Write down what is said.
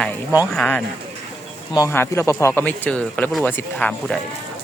มองหาพี่รปภก็ไม่เจอก็เลยบ่รู้ว่าสิถามผู้ใด